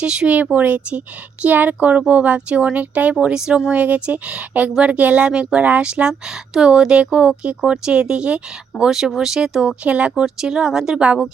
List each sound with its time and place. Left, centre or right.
0.0 s speech: centre
10.2 s speech: centre